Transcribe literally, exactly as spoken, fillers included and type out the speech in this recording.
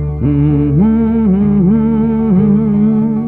Mm-hmm.